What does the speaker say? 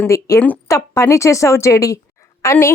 ఎంత పని చేసావు జేడి అని.